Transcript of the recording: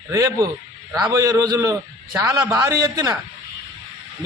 రేపు రాబోయే రోజుల్లో చాలా భారీ ఎత్తున.